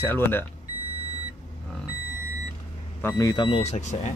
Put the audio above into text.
Sẽ luôn đấy ạ. Táp ni táp nô sạch sẽ.